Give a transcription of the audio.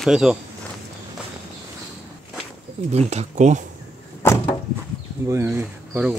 그래서 문 닫고 한번 여기 걸어볼게요.